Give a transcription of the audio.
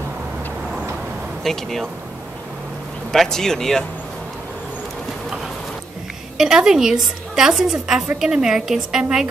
Thank you, Neil. And back to you, Nia. In other news, thousands of African Americans are